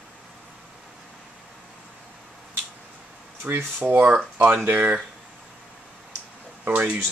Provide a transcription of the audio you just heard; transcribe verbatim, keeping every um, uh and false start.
Three, four, under. And we're gonna use